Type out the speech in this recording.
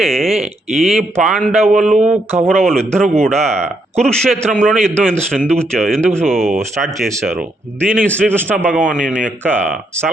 ఈ పాండవులు కౌరవులు ఇద్దరు కూడా కురుక్షేత్రంలోనే యుద్ధం ఎందుకు స్టార్ట్ చేశారు? దీనికి శ్రీకృష్ణ భగవాను యొక్క